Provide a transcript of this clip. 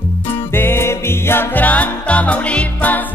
De Villagrán, Tamaulipas.